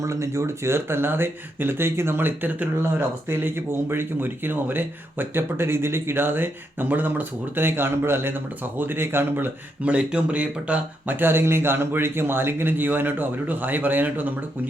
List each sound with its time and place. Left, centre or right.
0.0 s speech: right
9.8 s speech: centre